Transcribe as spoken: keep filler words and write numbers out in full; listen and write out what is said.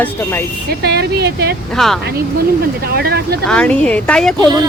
Customise. हे तयार बी येतात हा आणि बनवून पण देतात, ऑर्डर असलं तर. आणि हे ताई, हे खोलून.